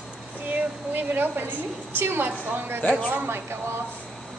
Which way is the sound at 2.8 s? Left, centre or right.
Left.